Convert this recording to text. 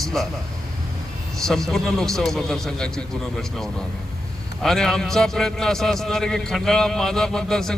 संपूर्ण लोकसभा मतदारसंघाची पुनर्रचना होणार आहे. आणि आमचा प्रयत्न असा असणार आहे की खंडाळा माझा मतदारसंघ.